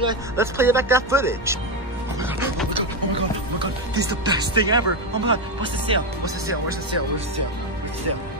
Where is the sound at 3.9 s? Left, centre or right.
Centre.